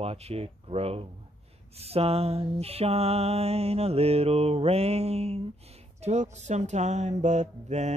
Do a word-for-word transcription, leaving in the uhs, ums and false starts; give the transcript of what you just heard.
Watch it grow. Sunshine, a little rain. Took some time, but then.